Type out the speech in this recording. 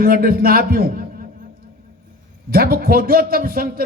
Address ના આપ્યું. જબ ખોજો તબ સંત.